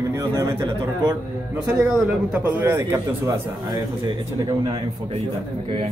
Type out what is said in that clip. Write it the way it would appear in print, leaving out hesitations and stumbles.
Bienvenidos nuevamente a la Torre Core. Nos ha llegado el álbum tapa dura de Captain Tsubasa. A ver, José, échale acá una enfocadita para que vean.